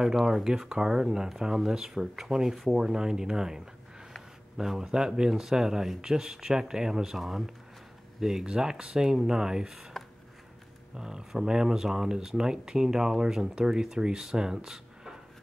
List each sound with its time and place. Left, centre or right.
0.0 s speech: centre